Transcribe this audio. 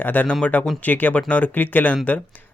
आधार number टाकून check या बटनावर क्लिक केल्यानंतर.